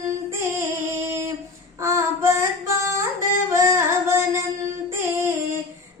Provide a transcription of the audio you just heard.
ಆಪದ್ಬಾಂಧವ ಅವನಂತೆ.